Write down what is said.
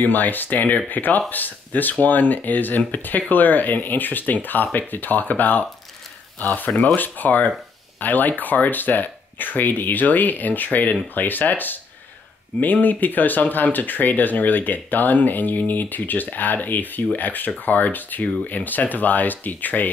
My standard pickups. This one is in particular an interesting topic to talk about. For the most part, I like cards that trade easily and trade in playsets, mainly because sometimes a trade doesn't really get done and you need to just add a few extra cards to incentivize the trade.